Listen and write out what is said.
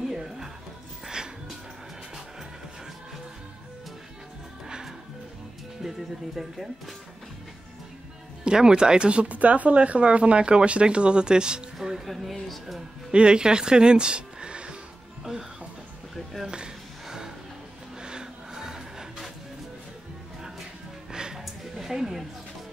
Hier. Dit is het niet, denk ik. Jij moet de items op de tafel leggen waar we vandaan komen als je denkt dat dat het is. Oh, ik krijg niet eens... Je krijgt geen hints. Oh, grappig. Oké. Geen hint.